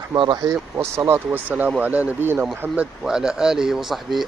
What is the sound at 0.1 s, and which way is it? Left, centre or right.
Speech, right.